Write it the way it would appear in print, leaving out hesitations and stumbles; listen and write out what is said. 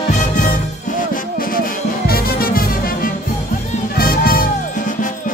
(no speech)